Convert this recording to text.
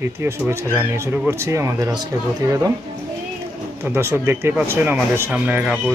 প্রীতি ও শুভেচ্ছা জানিয়ে শুরু করছি আমাদের আজকের প্রতিবেদন। তো দর্শক দেখতেই পাচ্ছেন আমাদের সামনে এক আপু।